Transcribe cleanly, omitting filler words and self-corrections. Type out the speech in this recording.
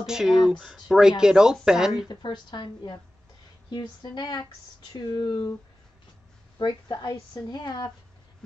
To break it open. Sorry, the first time, yep. He used an axe to break the ice in half.